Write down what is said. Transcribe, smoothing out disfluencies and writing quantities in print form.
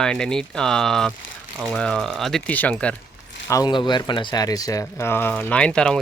And NEET அவங்க அதிதி சங்கர் அவங்க வேர் பண்ண சாரீஸு, நயன்தாராவும்.